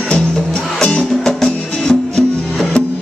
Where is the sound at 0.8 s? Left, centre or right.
Left.